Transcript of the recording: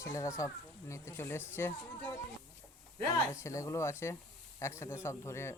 ছেলেরা সব নিতে চলে এসছে, আমাদের ছেলেগুলো আছে, একসাথে সব ধরে।